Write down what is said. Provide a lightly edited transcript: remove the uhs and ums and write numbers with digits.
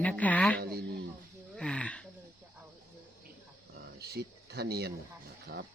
นะคะ ชาลิน ค่ะ ซิทธเนียนนะครับ